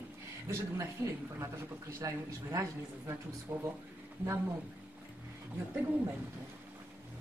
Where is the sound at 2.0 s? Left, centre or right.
Right.